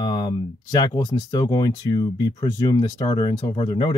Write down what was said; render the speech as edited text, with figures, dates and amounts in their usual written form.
Zach Wilson's still going to be presumed the starter until further notice.